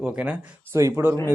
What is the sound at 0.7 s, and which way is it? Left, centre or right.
Speech, right.